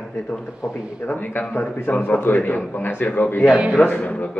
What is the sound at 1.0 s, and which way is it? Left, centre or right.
A man's voice, left.